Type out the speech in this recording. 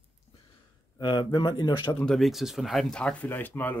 Wenn man in der Stadt unterwegs ist, für einen halben Tag vielleicht mal.